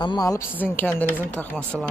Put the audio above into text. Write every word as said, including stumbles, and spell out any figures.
Amma alıb sizin kendinizin taxması lazım.